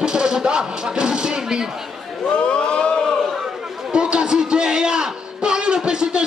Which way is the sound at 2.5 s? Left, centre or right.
Left.